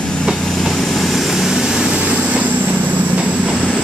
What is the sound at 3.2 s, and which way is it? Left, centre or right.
Train, right.